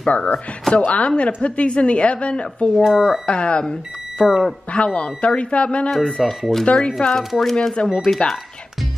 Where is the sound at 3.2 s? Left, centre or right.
Left.